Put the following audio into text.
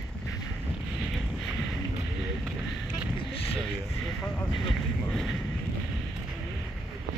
Dat gaat hartstikke prima.